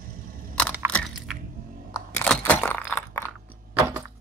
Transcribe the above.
(no speech)